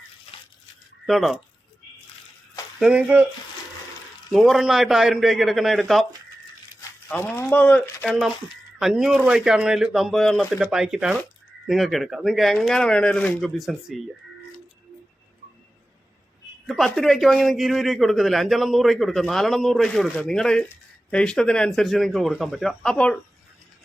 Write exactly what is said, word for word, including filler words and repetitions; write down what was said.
കേട്ടോ. ഇത് നിങ്ങൾക്ക് നൂറെണ്ണമായിട്ട് ആയിരം രൂപയ്ക്ക് എടുക്കണ എടുക്കാം. അമ്പത് എണ്ണം അഞ്ഞൂറ് രൂപയ്ക്കാണെങ്കിലും അമ്പത് എണ്ണത്തിന്റെ പാക്കറ്റാണ് നിങ്ങൾക്ക് എടുക്കാം. നിങ്ങൾക്ക് എങ്ങനെ വേണേലും നിങ്ങൾക്ക് ബിസിനസ് ചെയ്യാം. ഇത് പത്ത് രൂപയ്ക്ക് വാങ്ങി നിങ്ങൾക്ക് ഇരുപത് രൂപയ്ക്ക് കൊടുക്കത്തില്ല. അഞ്ചെണ്ണം നൂറ് രൂപയ്ക്ക് കൊടുക്കാം, നാലെണ്ണം നൂറ് രൂപയ്ക്ക് കൊടുക്കാം. നിങ്ങളുടെ ഇഷ്ടത്തിനനുസരിച്ച് നിങ്ങൾക്ക് കൊടുക്കാൻ പറ്റും. അപ്പോൾ.